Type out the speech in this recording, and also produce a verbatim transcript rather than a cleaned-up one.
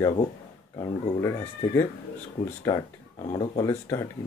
যাব, কারণ গোগলের আজ থেকে স্কুল স্টার্ট, আমারও কলেজ স্টার্ট।